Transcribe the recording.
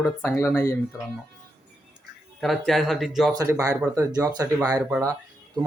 चांगलं नाही आहे मित्रांनो. तर त्यासाठी जॉबसाठी बाहेर पडतात, जॉबसाठी बाहेर पडा.